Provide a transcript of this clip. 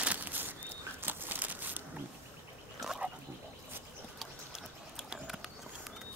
(no speech)